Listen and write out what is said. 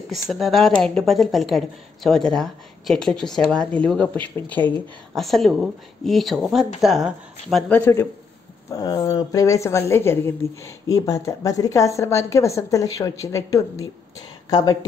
కృష్ణనారాయణుడు బదులు పలికాడు. సోదరా, చెట్లు చూసావా, నిలువుగా పుష్పించాయి. అసలు ఈ శోభంతా మన్మథుడి ప్రవేశం వల్లే జరిగింది. ఈ బదరికాశ్రమానికి వసంతలక్ష్మి వచ్చినట్టు ఉంది. కాబట్టి.